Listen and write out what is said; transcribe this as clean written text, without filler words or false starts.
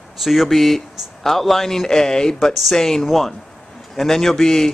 So you'll be outlining A, but saying 1. And then you'll be